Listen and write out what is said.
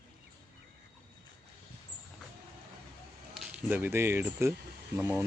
இந்த விதையை எடுத்து நம்ம வந்து.